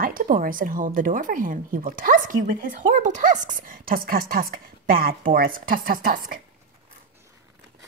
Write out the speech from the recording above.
To Boris and hold the door for him. He will tusk you with his horrible tusks. Tusk, tusk, tusk. Bad Boris. Tusk, tusk, tusk.